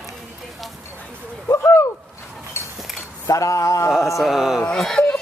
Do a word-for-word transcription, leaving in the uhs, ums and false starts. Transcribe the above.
Woohoo! Ta-da! Awesome.